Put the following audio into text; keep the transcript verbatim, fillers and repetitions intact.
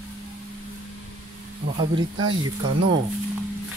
そのはぐりたい床の。